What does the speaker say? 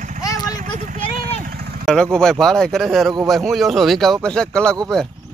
એ ઓલી બધું ફેરે. રઘુભાઈ ભાડા કરે છે. રઘુભાઈ, હું લ્યો છો? વીઘા ઉપર છે, કલાક ઉપર?